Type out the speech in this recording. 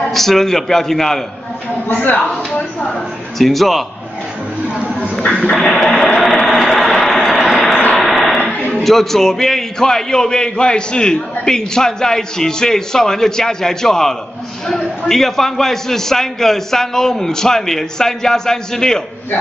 4分之9，不要听他的。不是啊。请坐。就左边一块，右边一块是并串在一起，所以算完就加起来就好了。一个方块是3个3欧姆串联，3加3是6。